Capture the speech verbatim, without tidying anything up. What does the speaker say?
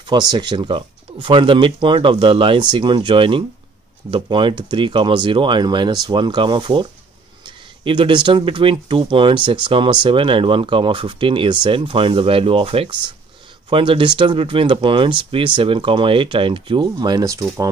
First section का find the mid point of the line segment joining the point three comma zero and minus one comma four. If the distance between two points x comma seven and one comma fifteen is ten, find the value of x. Find the distance between the points P seven comma eight and Q minus two comma.